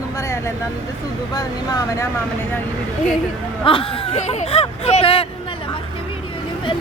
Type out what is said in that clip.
ഒന്നും പറയാല്ലേ, എന്താന്ന് വെച്ചാൽ സുധു പറഞ്ഞ് മാമനെ മാമനെ ഞാൻ ഈ വീഡിയോ കേട്ടിരുന്നു. മറ്റേ വീഡിയോയിലും.